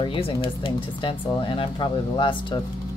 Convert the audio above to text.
Are using this thing to stencil, and I'm probably the last to